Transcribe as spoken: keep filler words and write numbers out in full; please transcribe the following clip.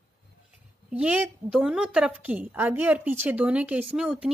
ये दोनों तरफ की, आगे और पीछे दोनों के इसमें उतनी।